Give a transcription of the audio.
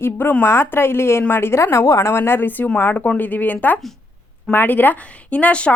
ಇಬ್ಬರು ಮಾತ್ರ ಇಲ್ಲಿ ಏನು ಮಾಡಿದಿರ, ನಾವು ಹಣವನ್ನು ರಿಸೀವ್ ಮಾಡ್ಕೊಂಡಿದ್ದೀವಿ ಅಂತ ಮಾಡಿದಿರಾ. ಇನ್ನು.